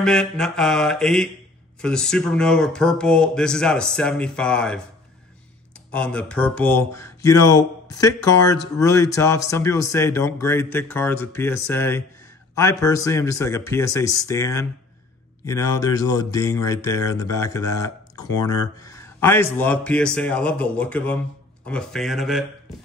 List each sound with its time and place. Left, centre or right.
0.0 s speech: centre
5.9 s speech: centre